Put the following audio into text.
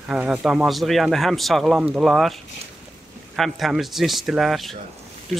Hə, damazlıq, yəni həm sağlamdırlar, həm təmiz cinsdirlər. Düz.